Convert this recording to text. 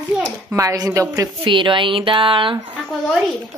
Mas ainda eu prefiro ainda a colorida.